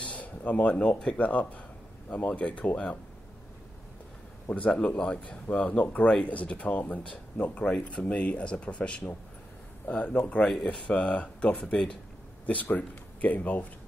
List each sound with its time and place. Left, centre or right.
0.0 s a sound: left
1.1 s speech: left
4.5 s speech: left
7.6 s speech: centre
8.0 s speech: left
10.4 s speech: centre
10.9 s speech: left
12.4 s speech: left